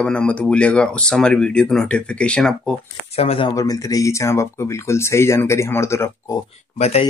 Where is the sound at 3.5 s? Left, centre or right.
Left.